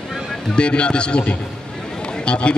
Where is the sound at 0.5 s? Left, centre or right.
Left.